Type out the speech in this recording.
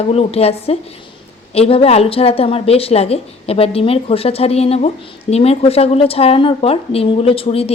উঠে আসছে। এইভাবে আলু ছাড়াতে আমার বেশ লাগে। এবার ডিমের খোসা ছাড়িয়ে নেব। ডিমের খোসাগুলো ছাড়ানোর পর ডিমগুলো ছুরি দিয়ে।